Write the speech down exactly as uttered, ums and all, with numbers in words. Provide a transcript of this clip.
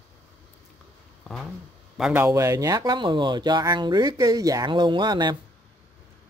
Đó. Ban đầu về nhát lắm mọi người, cho ăn riết cái dạng luôn á anh em.